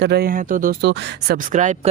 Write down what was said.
कर रहे हैं तो दोस्तों सब्सक्राइब।